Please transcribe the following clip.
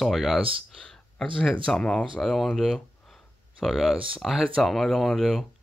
Sorry guys, I just hit something else I don't want to do. Sorry guys, I hit something I don't want to do.